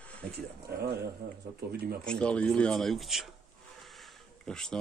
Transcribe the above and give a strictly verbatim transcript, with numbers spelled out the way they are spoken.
Neki dan. Ja, ja, ja, zato vidim ja po njemu. Šta li Julijana Jukića? Šta?